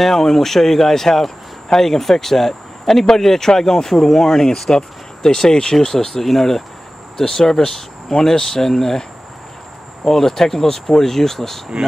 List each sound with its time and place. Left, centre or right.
0.0 s speech: centre
4.6 s speech: centre
10.0 s speech: centre